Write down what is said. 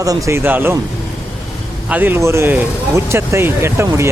செய்தாலும் அதில் ஒரு உச்சத்தை எட்ட முடியாது.